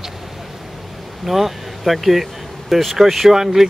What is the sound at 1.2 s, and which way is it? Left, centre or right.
Speech, centre.